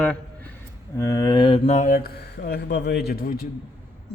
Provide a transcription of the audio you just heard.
No jak, ale chyba wyjdzie.